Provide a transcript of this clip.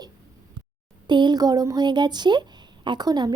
তেল গরম হয়ে গেছে, এখন আমরা